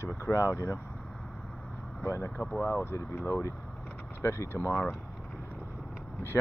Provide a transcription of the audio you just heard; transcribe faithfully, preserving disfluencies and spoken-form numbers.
Of a crowd, you know. But in a couple hours it'll be loaded, especially tomorrow. Michelle.